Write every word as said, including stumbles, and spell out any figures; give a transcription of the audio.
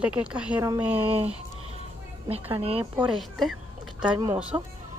De que el cajero me, me escanee por este, que está hermoso.